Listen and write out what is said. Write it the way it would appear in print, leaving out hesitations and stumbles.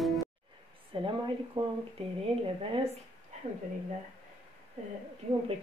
السلام عليكم، كدايرين؟ لاباس؟ الحمد لله. اليوم بغيت.